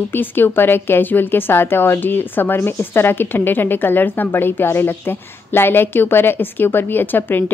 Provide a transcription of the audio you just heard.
Piece के ऊपर है, कैजुअल के साथ है। और जी समर में इस तरह के ठंडे ठंडे कलर्स ना बड़े ही प्यारे लगते हैं। लाइलैक के ऊपर है, इसके ऊपर भी अच्छा प्रिंटेड।